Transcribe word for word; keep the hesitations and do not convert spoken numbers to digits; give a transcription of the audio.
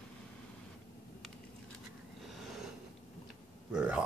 Very hot.